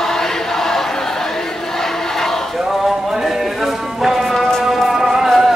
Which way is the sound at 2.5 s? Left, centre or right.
Centre.